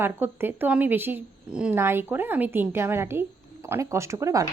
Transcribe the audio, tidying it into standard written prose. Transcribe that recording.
বার করতে, তো আমি বেশি নাই করে আমি 3টে আমের আটি অনেক কষ্ট করে বার।